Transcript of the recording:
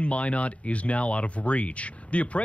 Minot is now out of reach. The